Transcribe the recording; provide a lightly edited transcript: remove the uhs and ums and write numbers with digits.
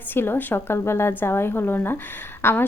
ছিল, সকালবেলা যাওয়াই হলো না আমার।